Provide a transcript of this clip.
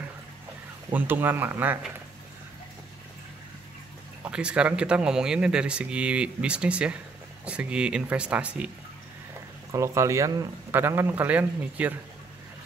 Untungan mana? Oke, sekarang kita ngomonginnya dari segi bisnis ya, segi investasi. Kalau kalian, kadang kan kalian mikir,